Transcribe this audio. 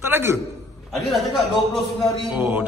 Tak ada? Ada lah cakap 29,000. Oh,